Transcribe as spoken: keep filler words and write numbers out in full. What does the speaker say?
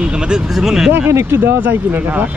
দেখেন একটু দেওয়া যায় কিনা কাকা।